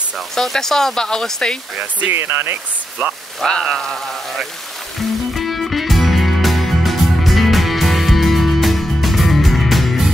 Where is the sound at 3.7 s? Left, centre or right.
Centre.